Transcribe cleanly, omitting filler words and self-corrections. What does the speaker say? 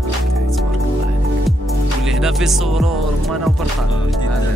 تبارك الله عليك. واللي هنا في صوروا رمانه وبرطان.